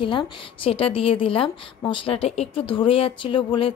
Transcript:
সেটা দিয়ে দিলাম। মশলাটা একটু ধরে যাচ্ছিলো বলে।